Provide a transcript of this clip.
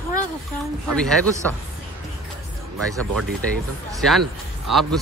थोड़ा गुस्सा। अभी है गुस्सा भाई साहब, बहुत डीट है ये तो। सियान आप गुस्सा।